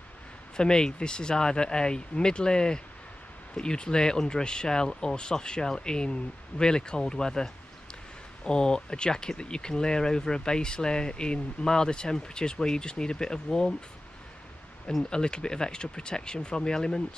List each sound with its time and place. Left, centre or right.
0.6 s speech: centre
15.0 s speech: left